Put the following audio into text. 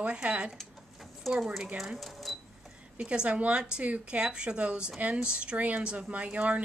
Go ahead, forward again, because I want to capture those end strands of my yarn.